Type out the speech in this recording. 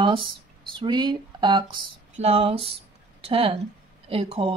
Plus 3x plus 10 equals.